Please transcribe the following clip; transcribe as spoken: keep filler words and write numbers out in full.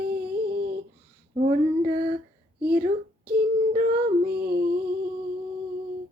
ஒன்றா இருக்கின்றோமே.